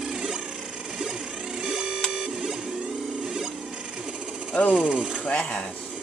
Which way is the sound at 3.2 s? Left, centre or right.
Centre.